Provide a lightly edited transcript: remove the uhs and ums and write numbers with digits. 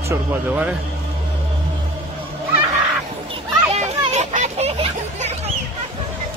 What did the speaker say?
Ciorba de oaie.